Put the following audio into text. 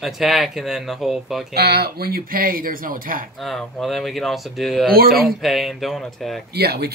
Attack and then the whole fucking... When you pay, there's no attack. Oh, well then we can also do don't pay and don't attack. Yeah, we